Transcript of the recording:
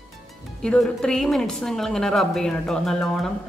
ഇതൊരു 3 മിനിറ്റ്സ് നിങ്ങളിങ്ങനെ റബ്ബ് ചെയ്യണം കേട്ടോ. നല്ലോണം.